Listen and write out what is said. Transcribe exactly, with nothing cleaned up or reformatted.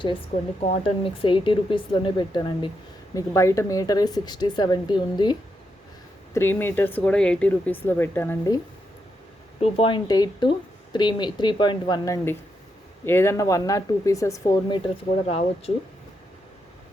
చేసుకోండి. Cotton mix eighty రూపీస్లోనే పెట్టానండి. మీకు బయట మీటరే సిక్స్టీ సెవెంటీ ఉంది. త్రీ మీటర్స్ కూడా ఎయిటీ రూపీస్లో పెట్టానండి. Two point eight to three me three point one అండి. ఏదన్నా one or two pieces four meters కూడా రావచ్చు.